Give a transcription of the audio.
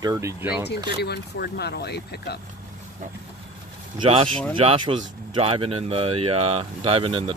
Dirty junk. 1931 Ford Model A pickup. Josh was driving in the